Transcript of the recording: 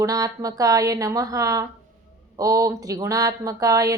गुणात्मकाय नमः. ओम त्रिगुणात्मकाय.